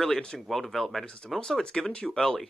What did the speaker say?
Really interesting, well-developed magic system, and also it's given to you early.